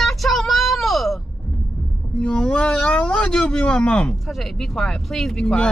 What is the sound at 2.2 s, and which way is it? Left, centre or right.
Speech, left.